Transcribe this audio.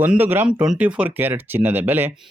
1 gram 24 carrot ಚಿನ್ನದ ಬೆಲೆ